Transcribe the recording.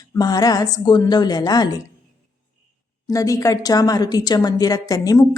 महाराज गोंदवल्याला आले. नदीकाठच्या मारुतीच्या मंदिरात त्यांनी मुक्काम.